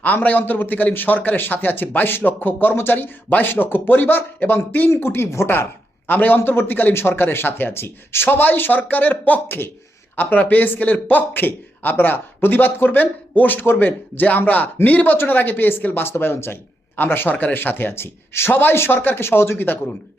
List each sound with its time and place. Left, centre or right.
0.0 s speech: left
6.1 s speech: left